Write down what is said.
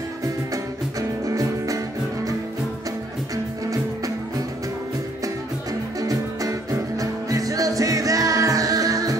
Neću da ti dam.